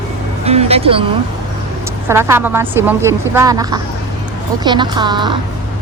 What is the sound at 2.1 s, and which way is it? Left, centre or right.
A woman's voice, centre.